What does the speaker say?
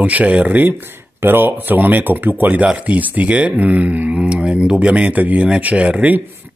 Cherry, però secondo me con più qualità artistiche, indubbiamente di Neneh Cherry.